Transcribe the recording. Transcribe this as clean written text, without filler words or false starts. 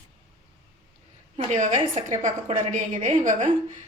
ನೋಡಿ, ಇವಾಗ ಸಕ್ಕರೆ ಪಾಕ ಕೂಡ ರೆಡಿಯಾಗಿದೆ. ಇವಾಗ.